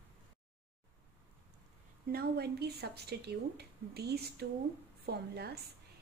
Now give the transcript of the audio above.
Now when we substitute these two formulas